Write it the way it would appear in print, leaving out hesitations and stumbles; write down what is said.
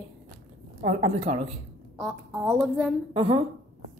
I'm the colors. All of them? Uh-huh.